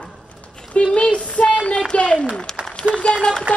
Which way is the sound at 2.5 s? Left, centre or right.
Left.